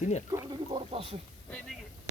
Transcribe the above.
কোন দিকে বড় আছে?